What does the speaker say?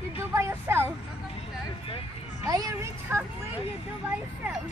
You do by yourself. When you reach halfway, you do by yourself.